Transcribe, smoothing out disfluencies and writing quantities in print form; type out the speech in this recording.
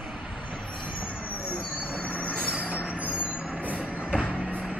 (no speech)